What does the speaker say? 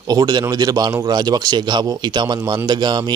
ඔහුට දැනුණ විදිහට භානුක රාජපක්ෂ ගහපු ඉතාමත් මන්දගාමී.